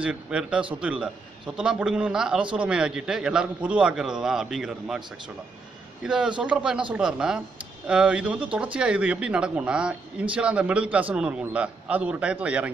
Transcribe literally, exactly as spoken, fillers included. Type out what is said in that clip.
பேர்கிட்ட சொத்து இல்லை. சொத்தெல்லாம் பிடுங்கணும்னா அரசுடைமையாக்கிட்டு எல்லாருக்கும் பொதுவாக்குறது தான் அப்படிங்கிறாரு மார்க்ஸ் ஆக்சுவலாக. இதை சொல்கிறப்ப என்ன சொல்கிறாருன்னா, இது வந்து தொடர்ச்சியாக இது எப்படி நடக்கும்னா, இனிஷியலாக அந்த மிடில் கிளாஸ்னு ஒன்று இருக்கும்ல, அது ஒரு டயத்தில் இறங்கி.